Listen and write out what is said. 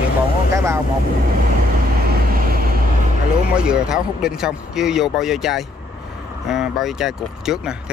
Còn có cái bao một lúa mới vừa tháo hút đinh xong chứ vô bao dây chai, bao dây chai cuộc trước nè.